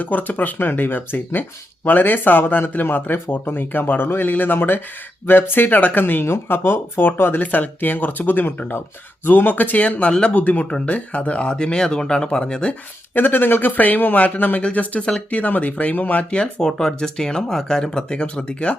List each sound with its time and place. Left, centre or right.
0.0 s speech: left
7.4 s speech: left; by 12.7 s centre
13.1 s speech: left
16.3 s speech: centre